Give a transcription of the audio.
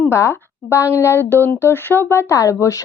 বা বাংলার দন্তস্ব বা তালব্য।